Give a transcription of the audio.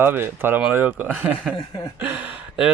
Abi para mara yok. Evet.